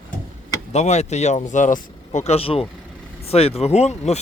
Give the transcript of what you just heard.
Давайте я вам зараз покажу цей двигун. Ну,